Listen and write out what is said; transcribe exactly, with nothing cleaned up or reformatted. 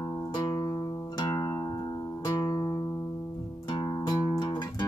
(no speech)